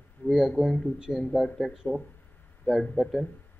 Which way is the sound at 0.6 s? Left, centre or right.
Centre.